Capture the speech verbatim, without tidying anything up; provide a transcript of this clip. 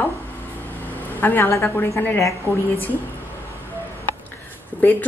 আমি আলাদা করে এখানে র্যাক করিয়েছি। বেডরুম।